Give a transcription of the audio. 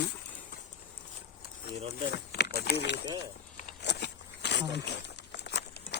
ఈ రెండు పద్దు పోతే.